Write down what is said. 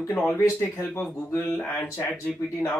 You can always take help of Google and ChatGPT. Now.